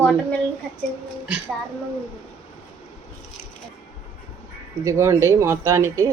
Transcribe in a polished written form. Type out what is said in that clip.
Water melon cut చేసిన దారుణంగా ఉంది. ఇదిగోండి మొత్తానికి.